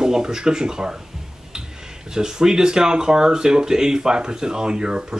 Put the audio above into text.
One prescription card. It says free discount card, save up to 85% on your